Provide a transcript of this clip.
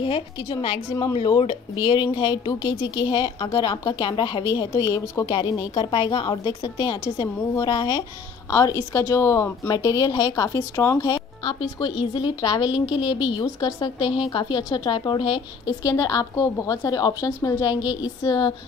है कि जो maximum load bearing है 2 kg की है। अगर आपका कैमरा हैवी है तो ये उसको कैरी नहीं कर पाएगा। और देख सकते हैं अच्छे से मूव हो रहा है और इसका जो मटेरियल है काफ़ी स्ट्रॉन्ग है। आप इसको इजीली ट्रैवलिंग के लिए भी यूज़ कर सकते हैं। काफ़ी अच्छा ट्राइपॉड है। इसके अंदर आपको बहुत सारे ऑप्शंस मिल जाएंगे। इस